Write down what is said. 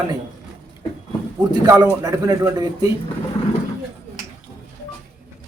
పూర్తికాలం నడిపినటువంటి వ్యక్తి.